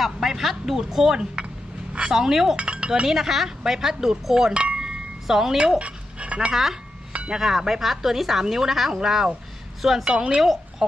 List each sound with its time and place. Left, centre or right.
0.0 s speech: centre
2.5 s clink: right
3.1 s speech: centre
4.7 s chime: centre
5.6 s dog: right
6.5 s speech: centre
10.0 s speech: centre
10.4 s a woman's voice: centre